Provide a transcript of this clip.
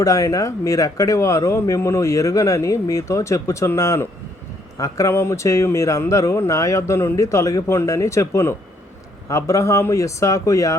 ఆయన, మీరెక్కడి వారో మిమ్మును ఎరుగనని మీతో చెప్పుచున్నాను. అక్రమము చేయు మీరందరూ నా యొద్ద నుండి తొలగిపొండని చెప్పును. అబ్రహాము, ఇస్సాకు,